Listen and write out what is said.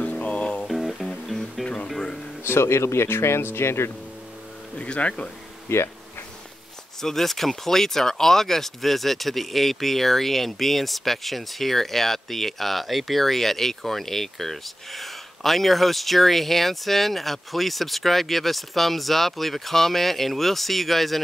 Is all drone brood. So it'll be a transgendered. Exactly. Yeah. So this completes our August visit to the apiary and bee inspections here at the apiary at Acorn Acres. I'm your host, Jerry Hansen. Please subscribe, give us a thumbs up, leave a comment, and we'll see you guys in